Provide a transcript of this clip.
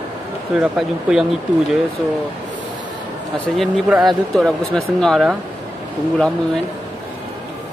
So dapat jumpa yang itu je. So rasanya ni pula dah tutup dah pukul 9.30 dah. Tunggu lama kan.